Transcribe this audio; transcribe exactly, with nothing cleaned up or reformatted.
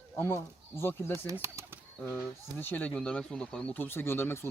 Ama uzak ildeseniz e, sizi şeyle göndermek zorunda kalırım. Otobüse göndermek zorunda.